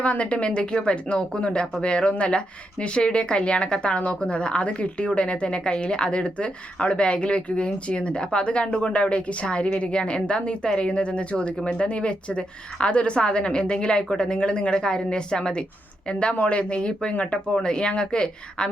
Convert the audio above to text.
വന്നിട്ടും എന്തൊക്കെയോ നോക്കുന്നുണ്ട്. അപ്പോൾ വേറെ ഒന്നല്ല, നിഷയുടെ കല്യാണക്കത്താണ് നോക്കുന്നത്. അത് കിട്ടിയ ഉടനെ തന്നെ കയ്യിൽ അതെടുത്ത് അവൾ ബാഗിൽ വെക്കുകയും ചെയ്യുന്നുണ്ട്. അപ്പോൾ അത് കണ്ടുകൊണ്ട് അവിടേക്ക് ശാരി വരികയാണ്. എന്താ നീ തിരയുന്നതെന്ന് ചോദിക്കുമ്പോൾ, എന്താ നീ വെച്ചത്? അതൊരു സാധനം, എന്തെങ്കിലും ആയിക്കോട്ടെ, നിങ്ങൾ നിങ്ങളുടെ കാര്യം അന്വേഷിച്ചാൽ മതി. എന്താ മോളെ നീ ഇപ്പോൾ ഇങ്ങോട്ട് പോണത്? ഞങ്ങൾക്ക്